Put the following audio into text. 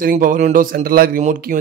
Steering, power window, central lock, remote key.